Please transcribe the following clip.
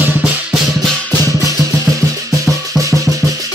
(no speech)